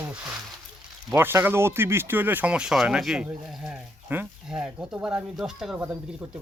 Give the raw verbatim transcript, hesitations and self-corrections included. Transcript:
সমস্যা হয়। বর্ষাকালে অতি বৃষ্টি হলে সমস্যা হয় নাকি? সমস্যা হয়ে যায়, হ্যাঁ। হ্যাঁ। হ্যাঁ, গতবার আমি দশ টাকার বাদাম বিক্রি করতে।